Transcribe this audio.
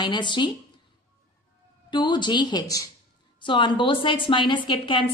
Minus G, 2GH. So on both sides minus get cancelled.